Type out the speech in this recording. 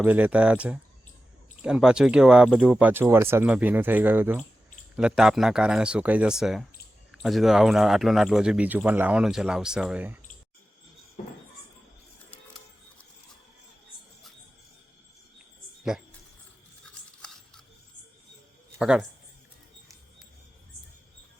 બે લેતા આવ્યા છે. અને પાછું કેવું, આ બધું પાછું વરસાદમાં ભીનું થઈ ગયું હતું, એટલે તાપના કારણે સુકાઈ જશે. હજુ તો આવું આટલું ને આટલું હજુ બીજું પણ લાવવાનું છે, લાવશે હવે. લે પકડ.